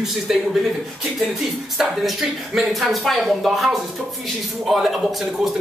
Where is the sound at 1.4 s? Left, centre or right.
Centre.